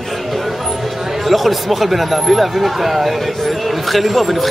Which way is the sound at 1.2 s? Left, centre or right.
Centre.